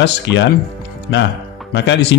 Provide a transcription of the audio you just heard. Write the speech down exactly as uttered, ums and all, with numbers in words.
Sekian. Nah, maka di sini